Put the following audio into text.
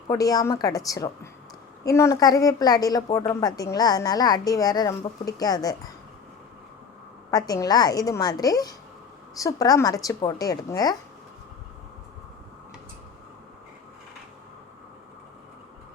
பொடியாமல் கிடச்சிரும். இன்னொன்று கறிவேப்பிலை அடியில் போடுறோம் பார்த்தீங்களா, அதனால் அடி வேறு ரொம்ப பிடிக்காது. பார்த்தீங்களா, இது மாதிரி சூப்பராக மறைச்சி போட்டு எடுங்க.